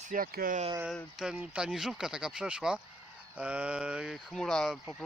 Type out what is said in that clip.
Jak ta niżówka taka przeszła, chmura po prostu.